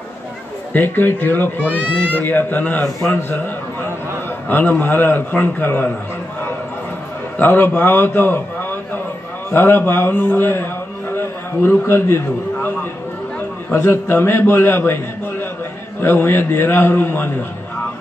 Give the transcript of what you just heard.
એક ઠેલો ખોલીશ નહીં ભાઈ, આ તને અર્પણ છે અને મારે અર્પણ કરવાના છે. તારો ભાવ હતો, તારા ભાવનું એ પૂરું કરી દીધું. પછી તમે બોલ્યા ભાઈ કે હું એ દેરાહરું માન્યું છું.